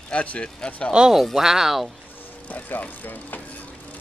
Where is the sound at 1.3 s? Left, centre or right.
Centre.